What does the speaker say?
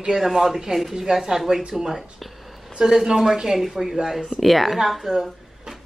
Give them all the candy because you guys had way too much. So there's no more candy for you guys. Yeah. You have to.